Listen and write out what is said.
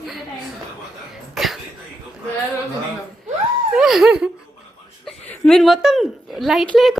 మీరు మొత్తం లైట్ లేక.